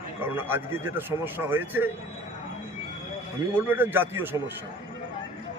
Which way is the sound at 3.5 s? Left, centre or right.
Centre.